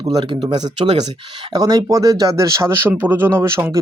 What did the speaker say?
কিন্তু মেসেজ চলে গেছে। এখন এই পদে যাদের সাজেশন প্রয়োজন হবে সংক্ষিপ্ত।